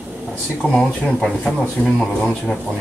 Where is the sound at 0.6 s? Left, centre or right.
Centre.